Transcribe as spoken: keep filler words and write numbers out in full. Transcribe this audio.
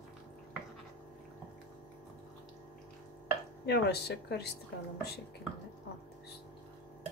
Yavaşça karıştıralım bu şekilde alt üst.